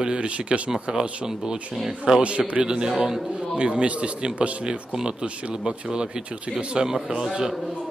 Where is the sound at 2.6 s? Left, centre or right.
Right.